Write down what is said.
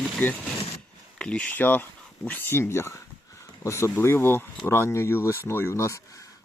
Кліща у сім'ях, особливо ранньою весною. У нас